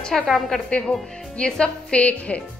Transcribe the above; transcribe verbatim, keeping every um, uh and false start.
अच्छा काम करते हो, ये सब फेक है।